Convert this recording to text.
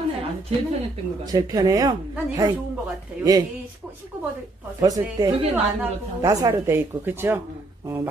아주 제일 편했던 것 같아요. 제일 편해요? 난 이거 좋은 것 같아. 여기 신고 벗을 때 끈으로 안 하고 나사로 돼 있고, 그죠?